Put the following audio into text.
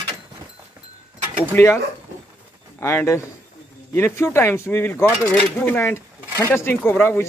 Uplias, and in a few times we will got a very cool and fantastic cobra which